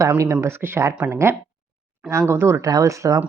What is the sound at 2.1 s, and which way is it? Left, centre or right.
Speech, right.